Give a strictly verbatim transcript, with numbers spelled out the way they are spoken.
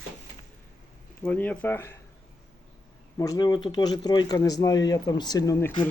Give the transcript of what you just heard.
Планета. Можливо, тут теж тройка, не знаю, я там сильно в них не.